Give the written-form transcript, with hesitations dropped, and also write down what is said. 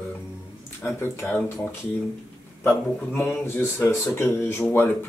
Un peu calme, tranquille, pas beaucoup de monde, juste ce que je vois le plus.